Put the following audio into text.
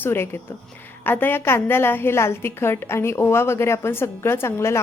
सुरेख येतो. आता या कांद्याला हे लाल तिखट आणि ओवा वगैरे आपण सगळं चांगलं.